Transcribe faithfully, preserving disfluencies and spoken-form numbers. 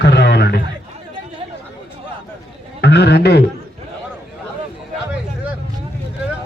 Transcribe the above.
రావాలండి అన్న, రండి.